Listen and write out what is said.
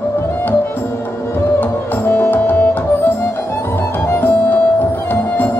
(no speech)